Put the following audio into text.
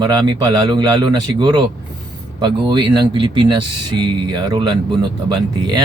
Marami pa, lalong-lalo na siguro pag-uwi ng Pilipinas si Roland Bunot Abante.